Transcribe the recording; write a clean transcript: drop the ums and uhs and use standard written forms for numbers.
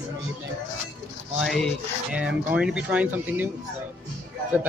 Evening. I am going to be trying something new. So sit back.